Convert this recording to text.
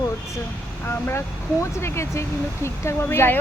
করছে। আমরা খোঁজ রেখেছি কিন্তু ঠিকঠাকভাবে। যাই।